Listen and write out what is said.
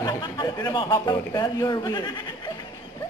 Pwede namang half. Spell your win.